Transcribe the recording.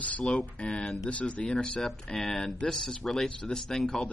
Slope, and this is the intercept, and this relates to this thing called